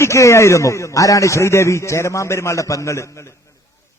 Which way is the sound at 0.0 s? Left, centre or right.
Left.